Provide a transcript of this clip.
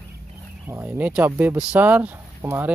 Nah, ini cabai besar kemarin.